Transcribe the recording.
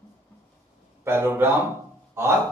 Parallelogram are.